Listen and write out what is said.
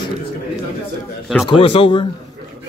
Is chorus over?